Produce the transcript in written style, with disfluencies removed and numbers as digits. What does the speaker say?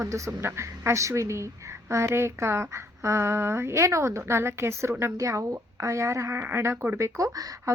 ಒಂದು ಸುಮ್ಮನೆ ಅಶ್ವಿನಿ, ರೇಖಾ, ಏನೋ ಒಂದು ನಾಲ್ಕು ಹೆಸರು ನಮಗೆ ಅವು ಯಾರು ಹಣ ಕೊಡಬೇಕು.